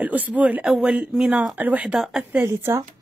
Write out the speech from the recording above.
الأسبوع الأول من الوحدة الثالثة.